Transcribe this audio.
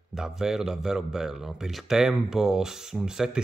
Davvero, davvero bello. Per il tempo un 7.